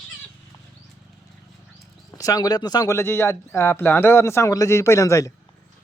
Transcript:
सांगोल्यातनं सांगोला जे आपल्या आंधळगावातनं सांगोला जे पहिल्यांदा जायला.